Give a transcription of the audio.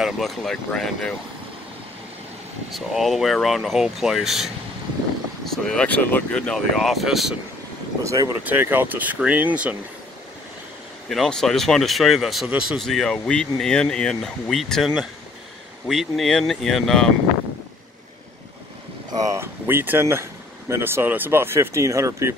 Them looking like brand new. So all the way around the whole place. So they actually look good now, the office, and was able to take out the screens and, you know, so I just wanted to show you that. So this is the Wheaton Inn in Wheaton, Wheaton Inn in Wheaton, Minnesota. It's about 1,500 people.